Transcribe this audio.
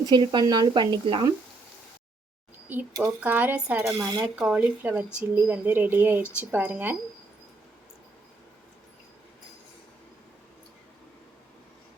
Fill பண்ணாலும் பண்ணிக்கலாம். இப்போது காரசாரமான காலிஃப்ளவர் சில்லி வந்து ரெடி ஆயிடுச்சு பாருங்கள்.